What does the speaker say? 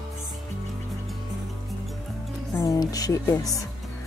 And she is.